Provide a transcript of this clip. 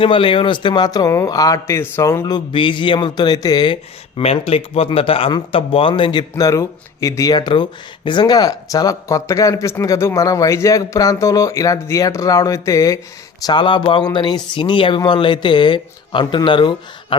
సినిమాలు ఏమైనా వస్తే మాత్రం ఆటి సౌండ్లు బీజిఎంలతోనైతే మెంటలు ఎక్కిపోతుందట. అంత బాగుందని చెప్తున్నారు ఈ థియేటరు. నిజంగా చాలా కొత్తగా అనిపిస్తుంది కదా, మన వైజాగ్ ప్రాంతంలో ఇలాంటి థియేటర్ రావడం అయితే చాలా బాగుందని సినీ అభిమానులు అయితే అంటున్నారు.